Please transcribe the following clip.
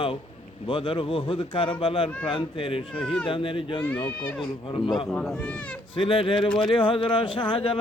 বদর উহুদ কারবালার প্রান্তের শহীদানের জন্য কবুল ফরমাও। সিলেটের বলি হযরত শাহজালাল।